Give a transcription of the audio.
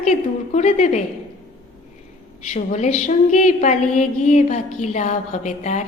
দূর করে দেবে? সুবলের সঙ্গেই পালিয়ে গিয়ে বা কি লাভ হবে তার?